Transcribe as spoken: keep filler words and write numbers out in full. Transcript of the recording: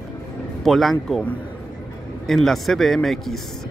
Polanco, en la C D M X.